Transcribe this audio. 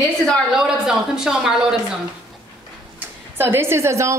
This is our load up zone. Come show them our load up zone. So this is a zone.